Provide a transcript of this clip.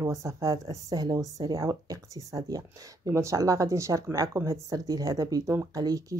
الوصفات السهلة والسريعه والاقتصادية. اليوم ان شاء الله غادي نشارك معكم هذا السرديل هذا بدون قلي.